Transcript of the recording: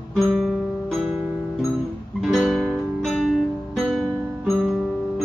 (no speech)